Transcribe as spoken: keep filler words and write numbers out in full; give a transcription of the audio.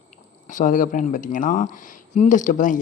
So அதுக்கப்புறம் என்ன பார்த்தீங்கன்னா இந்த ஸ்டெப்பு தான்.